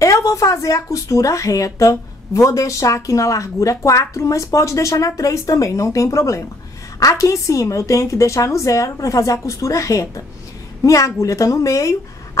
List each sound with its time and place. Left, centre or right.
0.0 s speech: left